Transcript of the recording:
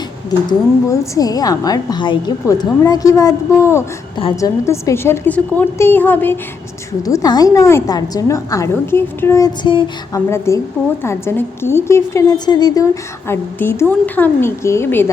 দিদুন বলছে আমার ভাইকে প্রথম রাখি বাঁধবো, তার জন্য তো স্পেশাল কিছু করতেই হবে। শুধু তাই নয়, তার জন্য আরও গিফট রয়েছে। আমরা দেখব তার জন্য কী গিফট এনেছে দিদুন। আর দিদুন ঠাম্মিকে।